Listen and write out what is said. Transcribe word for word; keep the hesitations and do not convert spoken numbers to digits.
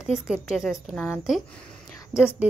Skip చేసేస్తున్నాను అంతే. Just.